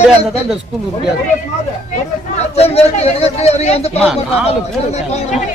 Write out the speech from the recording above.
இருந்தா தான் இந்த ஸ்கூல் உருப்படியா இருக்கும். 4 பேர் இருக்காங்க.